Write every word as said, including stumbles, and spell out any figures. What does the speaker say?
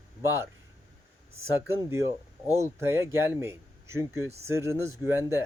Var. Sakın diyor oltaya gelmeyin. Çünkü sırrınız güvende.